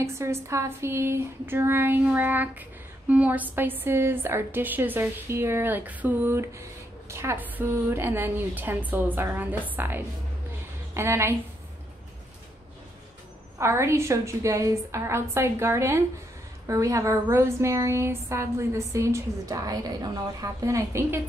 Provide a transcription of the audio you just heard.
Mixers, coffee, drying rack, more spices. Our dishes are here, like food, cat food, and then utensils are on this side. And then I already showed you guys our outside garden where we have our rosemary. Sadly, the sage has died. I don't know what happened. I think